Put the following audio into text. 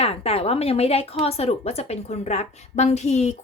แต่ว่ามันยังไม่ได้ข้อสรุปว่าจะเป็นคนรัก บางที